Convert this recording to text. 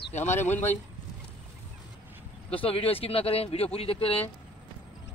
ये हमारे मोइन भाई। दोस्तों वीडियो स्किप ना करें, वीडियो पूरी देखते रहें।